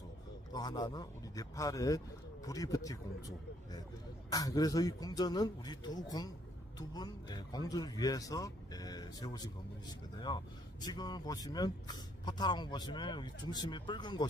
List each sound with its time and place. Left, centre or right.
0.5 s speech: centre